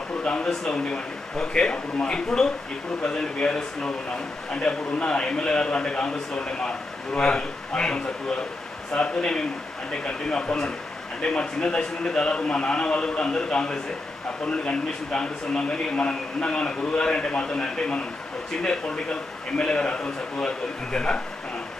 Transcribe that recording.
అప్పుడు కాంగ్రెస్లో ఉండేవాడిని. ఓకే. అప్పుడు ఇప్పుడు ప్రజెంట్ బీఆర్ఎస్లో ఉన్నాము. అంటే అప్పుడు ఉన్న ఎమ్మెల్యే గారు అంటే కాంగ్రెస్లో ఉండే మా గురువు గారు ఆత్రం సక్కు గారు సార్తోనే మేము అంటే కంటిన్యూ అప్పటి నుండి, అంటే మా చిన్న దశ నుండి దాదాపు మా నాన్న వాళ్ళు కూడా అందరూ కాంగ్రెసే. అప్పటి నుండి కంటిన్యూషన్ కాంగ్రెస్ ఉన్నాం. కానీ మనం ఉన్న మన గురువు గారు అంటే మాతో అంటే మనం వచ్చిందే పొలిటికల్ ఎమ్మెల్యే గారు ఆత్రం సక్కు గారితో. అంతేనా?